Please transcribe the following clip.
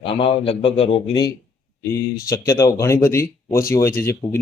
આમાં લગભગ રોગની શક્યતાઓ ઘણી બધી ઓછી હોય છે, જે ફૂગની.